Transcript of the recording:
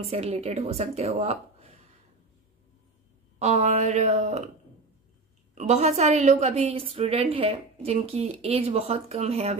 से रिलेटेड हो सकते हो आप। और बहुत सारे लोग अभी स्टूडेंट हैं जिनकी एज बहुत कम है।